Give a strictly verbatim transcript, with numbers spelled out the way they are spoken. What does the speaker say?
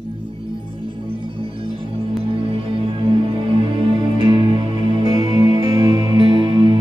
(no speech)